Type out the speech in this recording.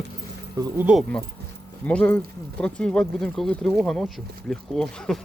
Удобно. Може, працювати будемо, коли тривога ночі? Легко.